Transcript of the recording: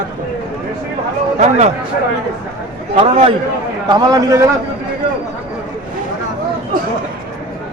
কারণ না, কারণ নাই, কামালা নিয়ে গেলাম।